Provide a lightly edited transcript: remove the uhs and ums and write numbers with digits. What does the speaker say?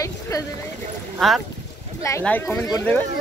আর like comment করে দেবে।